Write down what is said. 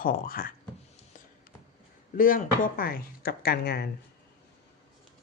พอค่ะ เรื่องทั่วไปกับการงาน